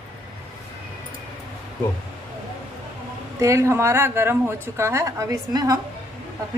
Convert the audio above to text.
तेल हमारा गरम हो चुका है। अब इसमें हम अपने